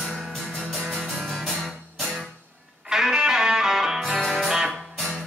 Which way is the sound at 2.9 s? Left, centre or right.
Centre.